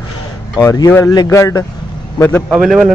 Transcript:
और ये वाला लेग गार्ड मतलब अवेलेबल है।